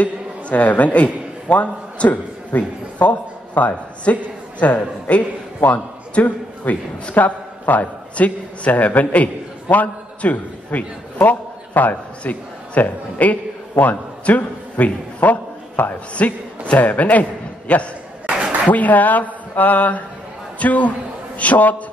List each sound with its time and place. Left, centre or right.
0.0 s a man's voice: left